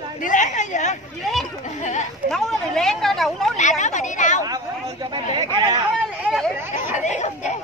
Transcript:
Đi lén hay vậy? Đi lén. Nấu nó đi lén đó, đâu nói đi. Là nó mà đi đâu? Đi không chị?